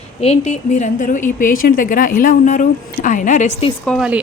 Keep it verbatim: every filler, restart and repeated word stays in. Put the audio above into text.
ఏంటి మీరందరూ ఈ పేషెంట్ దగ్గర ఎలా ఉన్నారు? ఆయన రెస్ట్ తీసుకోవాలి.